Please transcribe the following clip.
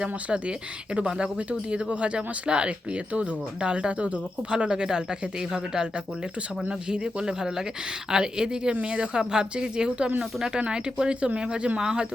মশলা দিয়ে একটু বাঁধাকপিতেও দিয়ে দেবো ভাজা মশলা, আর একটু ইয়েতেও দেবো, ডালটাতেও দেবো। খুব ভালো লাগে ডালটা খেতে এইভাবে ডালটা করলে, একটু সামান্য ঘি দিয়ে করলে ভালো লাগে। আর এদিকে মেয়ে দেখা ভাবছে কি, যেহেতু আমি নতুন একটা নাইটি পরেছি, তো মেয়ে ভাবছে মা হয়তো।